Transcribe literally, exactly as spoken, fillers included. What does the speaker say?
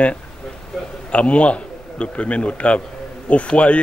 À moi, le premier notable, au foyer.